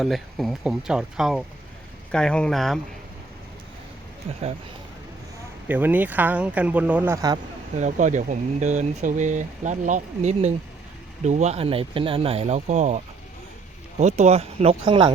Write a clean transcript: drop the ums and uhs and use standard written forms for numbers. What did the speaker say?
เลยผมจอดเข้า ใกล้ห้องน้ำ นะครับ เดี๋ยววันนี้ค้างกันบนรถแล้วครับ แล้วก็เดี๋ยวผมเดิน survey ลัดเลาะนิดนึง ดูว่าอันไหนเป็นอันไหนแล้วก็ โอ้ตัวนกข้างหลัง